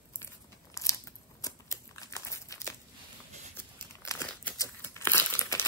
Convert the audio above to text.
(no speech)